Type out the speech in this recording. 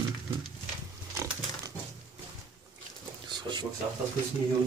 Das, was du gesagt hast, müssen wir hier.